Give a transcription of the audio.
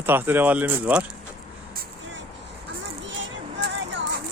Tahterevallimiz var. Evet, ama diğeri böyle olmuş.